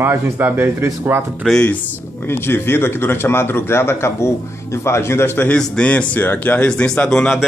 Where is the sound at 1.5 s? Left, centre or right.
Centre.